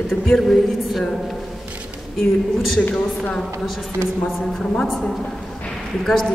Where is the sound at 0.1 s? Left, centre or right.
Centre.